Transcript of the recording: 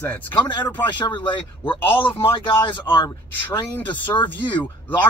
Sense. Come to Enterprise Chevrolet, where all of my guys are trained to serve you, our